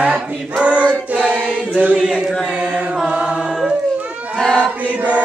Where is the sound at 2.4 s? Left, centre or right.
Right.